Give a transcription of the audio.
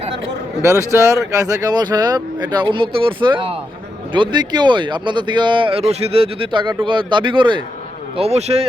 Barrister Kaiser Kamal সাহেব এটা উন্মুক্ত করছে। যদি কেউ আপনাদের থেকে রসিদে যদি টাকা টুকা দাবি করে, তো অবশ্যই।